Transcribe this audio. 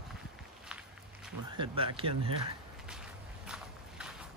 We'll head back in here.